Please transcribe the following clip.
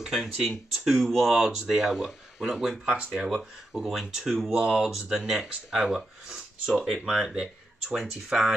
Counting towards the hour. We're not going past the hour, we're going towards the next hour. So it might be 25.